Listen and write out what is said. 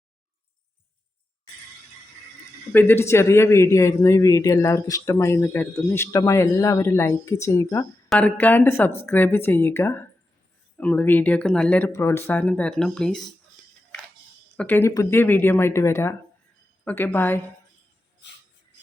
അപ്പോൾ ഇതൊരു ചെറിയ വീഡിയോ ആയിരുന്നു. ഈ വീഡിയോ എല്ലാവർക്കും ഇഷ്ടമായി എന്ന് കരുതുന്നു. ഇഷ്ടമായ എല്ലാവരും ലൈക്ക് ചെയ്യുക, മറക്കാണ്ട് സബ്സ്ക്രൈബ് ചെയ്യുക. നമ്മൾ വീഡിയോക്ക് നല്ലൊരു പ്രോത്സാഹനം തരണം പ്ലീസ്. ഓക്കെ, ഇനി പുതിയ വീഡിയോ ആയിട്ട് വരാം. Okay, bye.